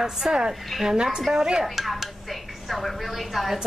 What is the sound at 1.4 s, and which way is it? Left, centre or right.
Speech, centre.